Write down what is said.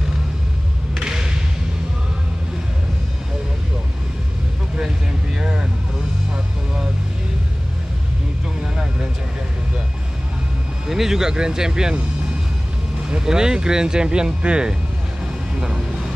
Itu Grand Champion, terus satu lagi di ujung sana Grand Champion juga. Ini juga Grand Champion. Ini Grand Champion D. Bentar.